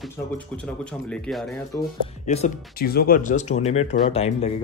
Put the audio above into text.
कुछ ना कुछ हम लेके आ रहे हैं, तो ये सब चीज़ों को एडजस्ट होने में थोड़ा टाइम लगेगा।